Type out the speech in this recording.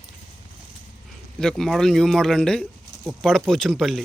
ఇది ఒక model, new model అండి. ఉప్పాడ పోచంపల్లి.